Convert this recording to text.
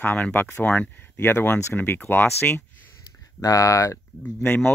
Common buckthorn. The other one's going to be glossy. They